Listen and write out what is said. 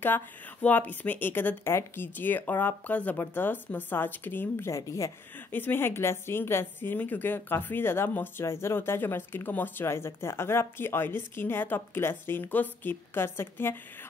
का, वो आप इसमें एक अदद ऐड कीजिए और आपका ज़बरदस्त massage cream ready है। इसमें है ग्लिसरीन। ग्लिसरीन में क्योंकि काफ़ी ज़्यादा मॉइस्चराइज़र होता है जो हमारी स्किन को मॉइस्चराइज रखता है। अगर आपकी ऑयली स्किन है तो आप ग्लिसरीन को स्किप कर सकते हैं।